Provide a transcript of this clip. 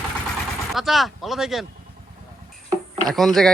চাচা ভালো থাকেন। এখন যে।